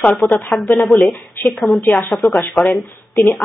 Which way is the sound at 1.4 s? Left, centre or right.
Left.